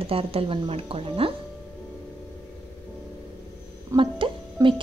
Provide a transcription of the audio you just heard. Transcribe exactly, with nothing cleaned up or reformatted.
ದಾರದಲ್ಲಿ ಒಂದು ಮಾಡ್ಕೊಳ್ಳೋಣ. ಮತ್ತು ಮಿಕ್ಕಿ.